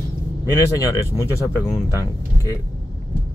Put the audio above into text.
Miren, señores, muchos se preguntan que